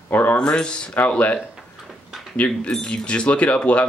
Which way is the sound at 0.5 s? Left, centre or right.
Left.